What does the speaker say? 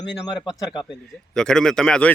જમીન અમારે પથ્થર કાપેલી છે. તો ખેડૂત મિત્રો, તમે આ જોઈ.